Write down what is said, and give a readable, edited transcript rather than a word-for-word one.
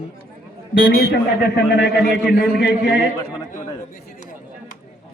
दोन्ही संघाच्या संघनायकांनी याची नोंद घ्यायची आहे.